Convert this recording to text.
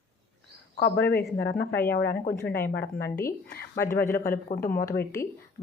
కొబ్బరి వేసిన తర్వాత ఫ్రై అవ్వడానికి కొంచెం టైం పడుతుందండి. మధ్య మధ్యలో కలుపుకుంటూ మూత పెట్టి.